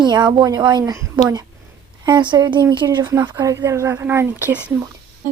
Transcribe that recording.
Ya Bonnie, aynen Bonnie. En sevdiğim ikinci FNAF karakteri zaten, aynen, kesin Bonnie.